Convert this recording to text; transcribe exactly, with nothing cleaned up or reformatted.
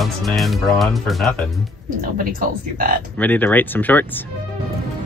Bounce Man Braun for nothing. Nobody calls you that. Ready to write some shorts?